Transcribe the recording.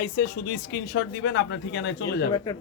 প্রাইসে শুধু স্ক্রিনশট দিবেন, আপনার ঠিকানায় চলে যাবে।